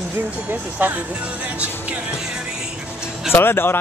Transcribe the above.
Anjing sih, kayaknya susah gitu. Soalnya ada orang.